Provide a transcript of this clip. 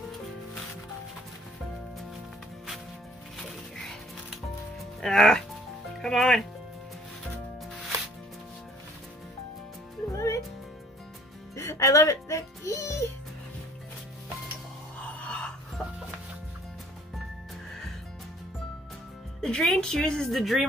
Ah, come on. I love it. I love it. Look. Eee. The dream chooses the dream.